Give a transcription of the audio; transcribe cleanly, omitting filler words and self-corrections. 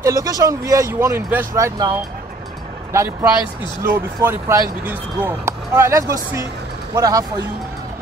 A location where you want to invest right now that the price is low before the price begins to go up. All right, let's go see what I have for you.